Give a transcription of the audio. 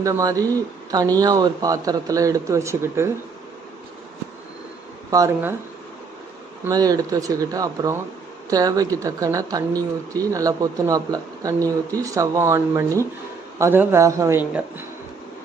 இந்த மாதிரி தனியாக ஒரு பாத்திரத்தில் எடுத்து வச்சுக்கிட்டு பாருங்கள், இந்த மாதிரி எடுத்து வச்சுக்கிட்டு அப்புறம் தேவைக்கு தக்கன தண்ணி ஊற்றி நல்லா பொத்துனாப்பில் தண்ணி ஊற்றி ஸ்டவ்வை ஆன் பண்ணி அதை வேக வைங்க.